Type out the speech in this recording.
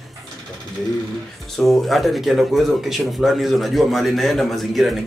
Nitakuja hivi. So hata nikienda kwa hizo occasion fulani hizo, najua mahali naenda mazingira ni.